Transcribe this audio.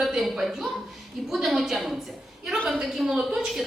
Підйом і будемо тягнутися. І робимо такі молоточки.